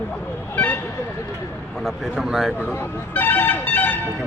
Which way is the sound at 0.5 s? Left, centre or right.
Left.